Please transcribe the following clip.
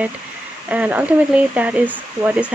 And ultimately that is what is